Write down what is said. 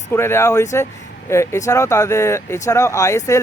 করে দেওয়া হয়েছে। এছাড়াও আইএসএল।